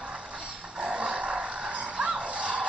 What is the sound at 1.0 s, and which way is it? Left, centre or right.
Vehicle, right.